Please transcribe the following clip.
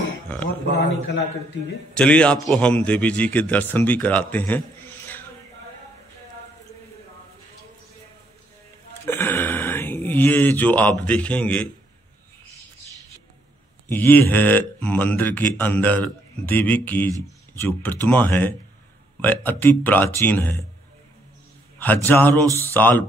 बहुत पुरानी कलाकृति है। चलिए आपको हम देवी जी के दर्शन भी कराते हैं। ये जो आप देखेंगे ये है मंदिर के अंदर देवी की जो प्रतिमा है वह अति प्राचीन है, हजारों साल।